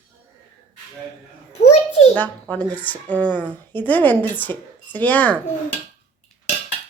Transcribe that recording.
பூச்சி. இந்தா உடஞ்சிருச்சு. இது வெந்துருச்சு, சரியா?